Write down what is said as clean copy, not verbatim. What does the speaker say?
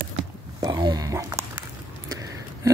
Boom.